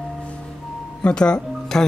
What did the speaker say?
また。